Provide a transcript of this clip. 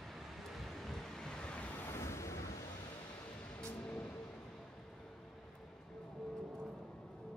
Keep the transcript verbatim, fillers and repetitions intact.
(no speech)